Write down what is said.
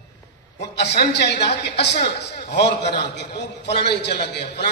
ہن اساں چاہیدا کہ اساں غور کراں کہ او فلانا ہی چلا گیا، فلانا۔